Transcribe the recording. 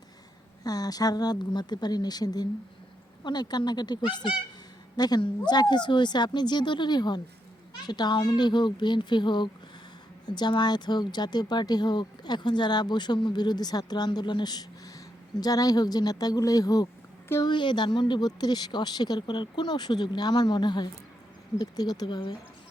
সারা রাত ঘুমাতে পারিনি সেদিন, অনেক কান্নাকাটি করছি। দেখেন যা কিছু হয়েছে, আপনি যে দলেরই হন, সেটা আওয়ামী লীগ হোক, বিএনপি হোক, জামায়াত হোক, জাতীয় পার্টি হোক, এখন যারা বৈষম্য বিরোধী ছাত্র আন্দোলনের যারাই হোক, যে নেতাগুলোই হোক, কেউই এই ধানমন্ডি 32কে অস্বীকার করার কোনো সুযোগ নেই আমার মনে হয় ব্যক্তিগতভাবে।